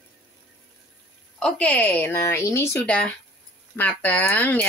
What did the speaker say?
Oke, nah ini sudah mateng ya.